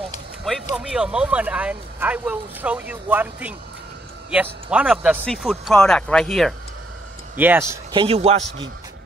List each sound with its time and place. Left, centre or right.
0.5 s speech: centre
7.3 s a man's voice: centre; by 8.6 s right